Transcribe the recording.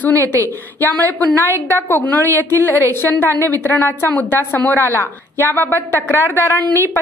येते. यामुळे पुन्हा एकदा कोगनोळी येथील रेशन धान्य वितरणाचा मुद्दा समोर आला. याबाबत तक्रारदारांनी.